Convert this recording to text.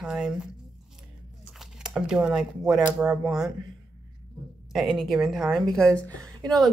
Time of doing like whatever I want at any given time, because, you know, like.